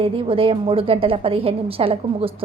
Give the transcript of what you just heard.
తేదీ ఉదయం 3:15 ముగుస్తుంది.